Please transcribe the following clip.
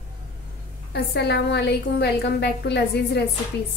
अस्सलामुअलैकुम, welcome back to Lazeez recipes.